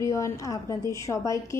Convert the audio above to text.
Everyone, আপনাদের সবাইকে।